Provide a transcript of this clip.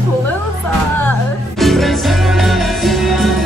Palooza.